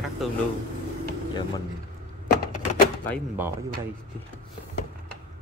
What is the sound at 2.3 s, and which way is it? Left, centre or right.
Typewriter, left.